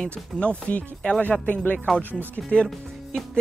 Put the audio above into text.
Não fique, ela já tem blackout mosquiteiro e